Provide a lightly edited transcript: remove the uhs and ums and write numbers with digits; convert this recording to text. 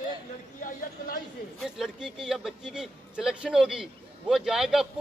एक लड़की आई है कलाई से, जिस लड़की की या बच्ची की सिलेक्शन होगी वो जाएगा।